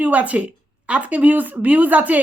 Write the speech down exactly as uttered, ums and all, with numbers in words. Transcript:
আছে, আজকে views views আছে।